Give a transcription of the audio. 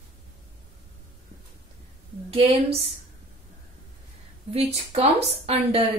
Games which comes under